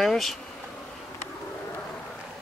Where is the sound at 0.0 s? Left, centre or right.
Centre.